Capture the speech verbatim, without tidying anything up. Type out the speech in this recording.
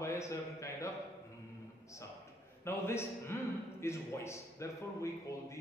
By a certain kind of mm sound. Now this mm is voice. Therefore we call the